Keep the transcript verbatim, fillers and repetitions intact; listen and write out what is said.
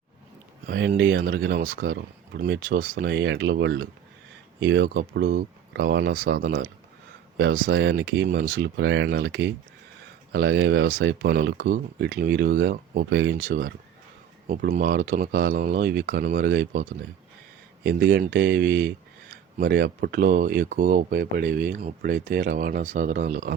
Hi అండి, అందరికీ నమస్కారం. ఇప్పుడు మీరు చూస్తున్న ఈ ఎడ్ల బళ్ళు, ఇవి ఒకప్పుడు రవాణా సాధనాలు. వ్యవసాయానికి, మనుషుల ప్రయాణాలకి, అలాగే వ్యవసాయ పనులకు వీటిని విరివిగా ఉపయోగించేవారు. ఇప్పుడు మారుతున్న కాలంలో ఇవి కనుమరుగైపోతున్నాయి. ఎందుకంటే ఇవి మరి అప్పట్లో ఎక్కువగా ఉపయోగపడేవి. ఇప్పుడైతే రవాణా సాధనాలు.